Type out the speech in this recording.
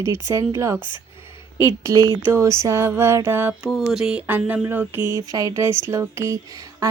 Edits and blogs. Idli, dosa, vada, puri, అన్నంలోకి, fried రైస్లోకి.